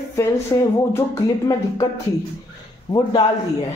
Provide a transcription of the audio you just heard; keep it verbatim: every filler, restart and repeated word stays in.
फिर से वो जो क्लिप में दिक्कत थी वो डाल दी है।